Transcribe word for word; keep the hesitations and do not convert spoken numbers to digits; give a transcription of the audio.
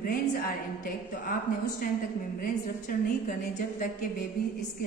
Membranes are intact, तो आपने उस टाइम तक मेम्ब्रेन्स रप्चर नहीं करने जब तक कि बेबी इसके।